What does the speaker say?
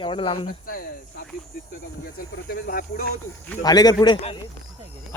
एवढं लांब. साप बीप दिसतोय का बघूया. चल प्रथमेश, पुढे हो तू. भालेकर पुढे.